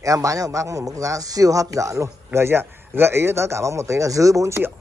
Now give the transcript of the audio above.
Em bán cho bác một mức giá siêu hấp dẫn luôn, được chưa? Gợi ý tất cả bác một tí là dưới 4 triệu.